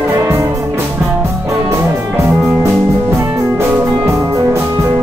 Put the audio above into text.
(no speech)